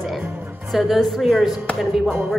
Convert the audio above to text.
In. So those three are going to be what we're